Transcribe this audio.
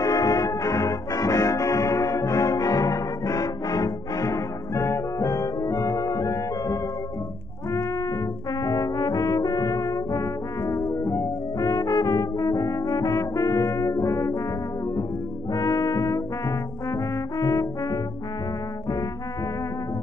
(no speech)